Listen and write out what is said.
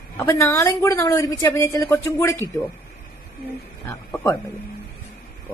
അപ്പൊ നാളെയും കൂടെ നമ്മൾ ഒരുമിച്ച് അഭിനയിച്ചാൽ കുറച്ചും കൂടെ കിട്ടുമോ? ആ, അപ്പൊ കുഴപ്പമില്ല.